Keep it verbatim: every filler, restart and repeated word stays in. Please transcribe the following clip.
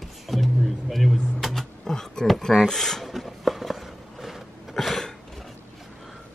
On the cruise, but it was Oh, crunch.